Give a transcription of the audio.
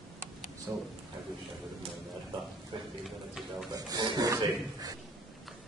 So I wish I would have known that about 15 minutes ago, but we'll see.